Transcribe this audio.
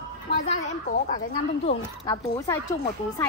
Ngoài ra thì em có cả cái ngăn thông thường là túi size chung và túi size.